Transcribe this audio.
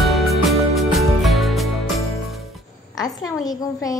अस्सलाम वालेकुम फ्रेंड्स।